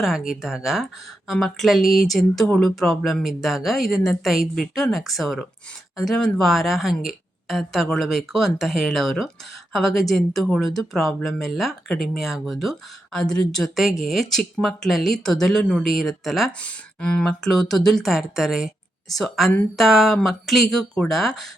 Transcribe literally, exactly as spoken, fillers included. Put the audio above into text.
ಆಗಿದ್ದಾಗ, ಮಕ್ಕಳಲ್ಲಿ ಜಂತು ಹುಳು ಪ್ರಾಬ್ಲಮ್ ಇದ್ದಾಗ ಇದನ್ನು ತೆಗೆದ್ಬಿಟ್ಟು ನಗ್ಸೋರು. ಅಂದರೆ ಒಂದು ವಾರ ಹಾಗೆ ತಗೊಳ್ಬೇಕು ಅಂತ ಹೇಳೋರು. ಆವಾಗ ಜಂತು ಹುಳದ್ದು ಪ್ರಾಬ್ಲಮ್ ಎಲ್ಲ ಕಡಿಮೆ ಆಗೋದು. ಅದ್ರ ಜೊತೆಗೆ ಚಿಕ್ಕ ಮಕ್ಕಳಲ್ಲಿ ತೊದಲು ನುಡಿ ಇರುತ್ತಲ್ಲ, ಮಕ್ಕಳು ತೊದಲ್ತಾ ಇರ್ತಾರೆ. ಸೊ ಅಂಥ ಮಕ್ಕಳಿಗೂ ಕೂಡ.